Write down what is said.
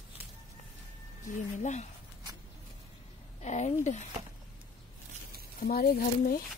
ये मिला। एंड हमारे घर में।